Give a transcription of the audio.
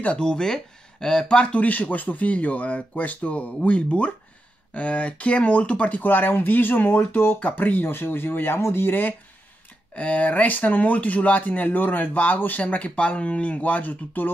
Da dove partorisce questo figlio, questo Wilbur, che è molto particolare, ha un viso molto caprino, se così vogliamo dire. Restano molto isolati nel vago, sembra che parlano un linguaggio tutto